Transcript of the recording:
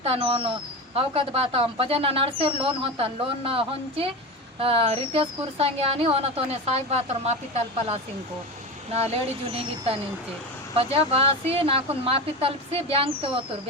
ओनु अवकत बाता पजा नना अड़सेर loan होतन, loan होंची Riteish कुरसंगे आनी ओना तोने साहिब बातोर माफी तलपलासिंको ना लेडीज निगित्ता निंची। पजा वासी नाकुन माफी तलपसी बैंक ते ओतुर।